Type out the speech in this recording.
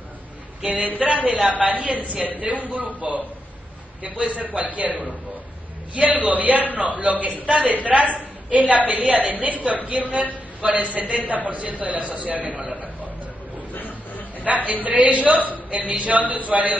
Que detrás de la apariencia entre un grupo, que puede ser cualquier grupo, y el gobierno, lo que está detrás es la pelea de Néstor Kirchner con el 70% de la sociedad que no le responde. ¿Está? Entre ellos, el millón de usuarios.